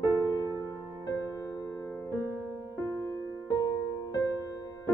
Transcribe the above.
(no speech)